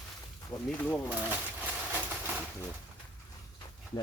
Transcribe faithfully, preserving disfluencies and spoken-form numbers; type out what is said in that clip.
ว่ามีดร่วงมา โอเค